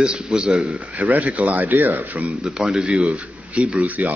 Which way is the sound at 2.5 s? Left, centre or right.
Centre.